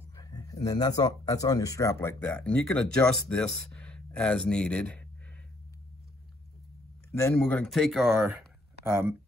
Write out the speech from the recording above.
And then that's on your strap like that. And you can adjust this as needed. Then we're going to take our